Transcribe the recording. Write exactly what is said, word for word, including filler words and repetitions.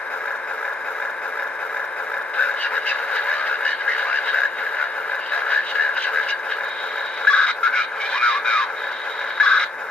Switch will uh, need to be line back. Uh, stand switch. They're just pulling out now.